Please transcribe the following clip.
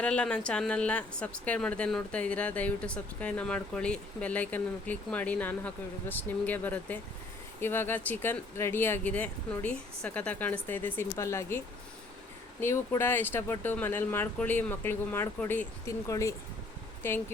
ಯಾರೆಲ್ಲ ನನ್ನ ಚಾನಲ್ನ ಸಬ್ಸ್ಕ್ರೈಬ್ ಮಾಡದೆ ನೋಡ್ತಾ ಇದ್ದೀರಾ, ದಯವಿಟ್ಟು ಸಬ್ಸ್ಕ್ರೈಬ್ನ ಮಾಡ್ಕೊಳ್ಳಿ, ಬೆಲ್ಲೈಕನನ್ನು ಕ್ಲಿಕ್ ಮಾಡಿ. ನಾನು ಹಾಕೋ ವಿಡಿಯೋಸ್ ನಿಮಗೆ ಬರುತ್ತೆ. ಇವಾಗ ಚಿಕನ್ ರೆಡಿಯಾಗಿದೆ ನೋಡಿ, ಸಖತ್ತಾಗಿ ಕಾಣಿಸ್ತಾ ಇದೆ ಸಿಂಪಲ್ಲಾಗಿ. ನೀವು ಕೂಡ ಇಷ್ಟಪಟ್ಟು ಮನೇಲಿ ಮಾಡ್ಕೊಳ್ಳಿ, ಮಕ್ಕಳಿಗೂ ಮಾಡಿಕೊಡಿ, ತಿನ್ಕೊಳ್ಳಿ. Thank you.